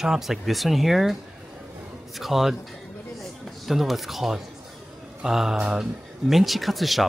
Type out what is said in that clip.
Shops like this one here, it's called, don't know what it's called, Menchikatsu shop.